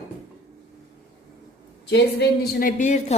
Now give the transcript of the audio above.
Cezvenin içine bir